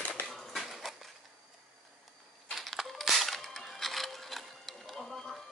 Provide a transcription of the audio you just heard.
こんばんは。